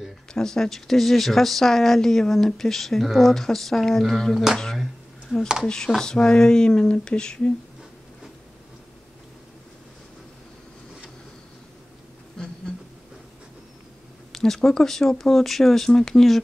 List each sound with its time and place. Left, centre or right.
0.3 s speech: centre
5.3 s speech: centre
5.9 s speech: centre
14.3 s speech: centre